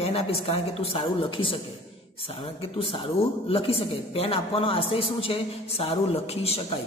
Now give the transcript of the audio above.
Pen આપીશ કારણ કે તું સારું લખી શકે, કારણ કે તું સારું લખી શકે. પેન આપવાનો આશય શું છે? સારું લખી શકાય.